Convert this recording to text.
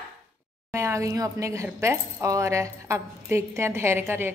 मैं आ गई हूँ अपने घर पे और अब देखते हैं धैर्य का रिएक्शन।